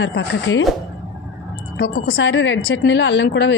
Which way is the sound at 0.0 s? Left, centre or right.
Left.